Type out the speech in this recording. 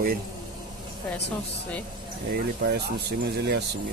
Ele. Parece um C. É, ele parece um C, mas ele é assim mesmo.